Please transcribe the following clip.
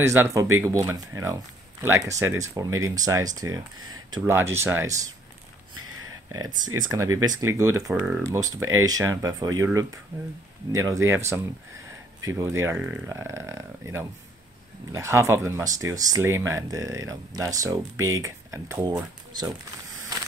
Is not for big woman. Like I said, it's for medium size to large size. It's gonna be basically good for most of Asia, but for Europe, they have some people, they are, like half of them are still slim and not so big and tall. So.